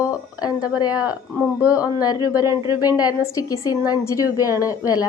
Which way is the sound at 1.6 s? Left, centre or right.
Centre.